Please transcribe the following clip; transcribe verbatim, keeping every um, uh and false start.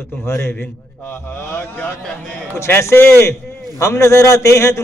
तुम्हारे बिन। आहा, क्या कहने। कुछ ऐसे हम नजर आते हैं।